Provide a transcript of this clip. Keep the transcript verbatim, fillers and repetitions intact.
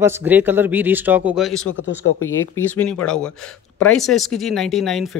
पास grey colour भी restock होगा, इस वक्त उसका कोई एक पीस भी नहीं पड़ा हुआ। प्राइस है इसकी जी नाइन्टी नाइन।